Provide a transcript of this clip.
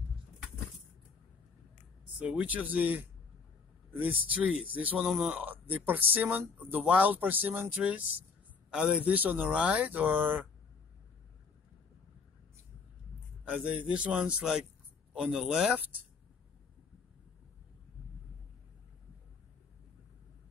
So which of these trees? This one on the persimmon, the wild persimmon trees, are they this on the right, or are they this one's like on the left?